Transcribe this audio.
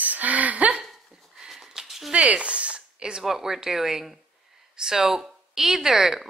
This is what we're doing. So either